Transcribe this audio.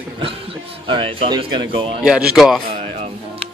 Alright, so I'm just gonna go on. Yeah, just go off. Alright.